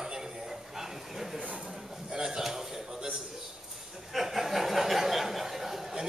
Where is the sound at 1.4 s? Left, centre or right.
Right.